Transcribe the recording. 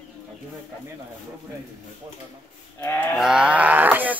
Así es el camino, se sufre y se goza, ¿no? Ah.